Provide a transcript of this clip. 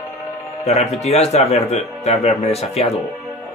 Te arrepentirás de haberme desafiado.